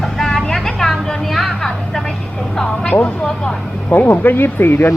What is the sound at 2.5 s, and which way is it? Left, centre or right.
Speech, centre.